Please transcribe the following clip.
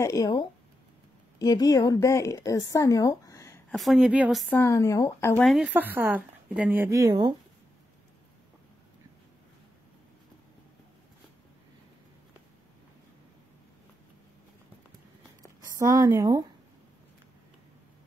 يبيع الصانع أواني الفخار. إذا يبيع الصانع.